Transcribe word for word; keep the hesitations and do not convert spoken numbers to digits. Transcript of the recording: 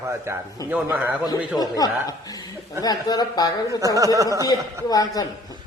พระอาจารย์โยนมาหาคนไม่โชคนี่ละ แม่นตัวรับปากแล้วไม่ต้องเรียกมันที่คือวางซั่น